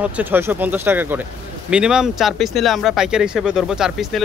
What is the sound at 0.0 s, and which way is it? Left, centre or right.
Speech, centre.